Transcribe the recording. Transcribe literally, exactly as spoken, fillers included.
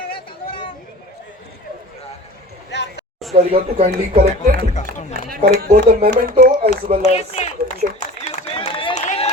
Garu to kindly collect it. Collect both the memento as well as the check.